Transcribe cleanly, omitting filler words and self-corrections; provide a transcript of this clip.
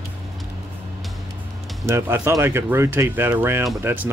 Nope, I thought I could rotate that around, but that's